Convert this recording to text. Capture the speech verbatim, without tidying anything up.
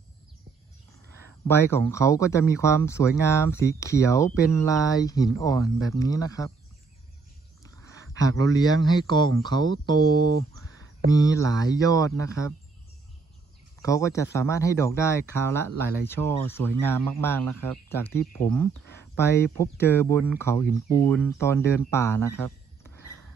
ใบของเขาก็จะมีความสวยงามสีเขียวเป็นลายหินอ่อนแบบนี้นะครับ หากเราเลี้ยงให้กอของเขาโต มีหลายยอดนะครับ เขาก็จะสามารถให้ดอกได้คราวละหลายๆช่อสวยงามมากๆนะครับ จากที่ผมไปพบเจอบนเขาหินปูนตอนเดินป่านะครับ